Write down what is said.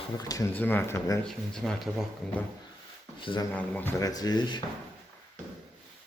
Baxırıq ikinci mərtəbəyə. İkinci mərtəbə haqqında sizə məlumat verəcəyik.